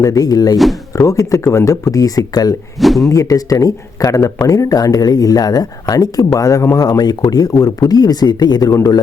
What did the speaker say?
இல்லை. ரோஹித்துக்கு வந்த புதிய சிக்கல். இந்திய டெஸ்ட் அணி கடந்த 12 ஆண்டுகளில் இல்லாத அணிக்கு பாதகமாக அமையக்கூடிய ஒரு புதிய விஷயத்தை எதிர்கொண்டுள்ளது.